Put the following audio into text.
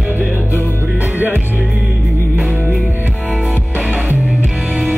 Dobrých aj zlých.